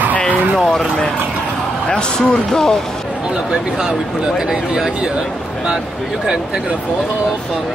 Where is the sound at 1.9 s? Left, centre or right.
Left.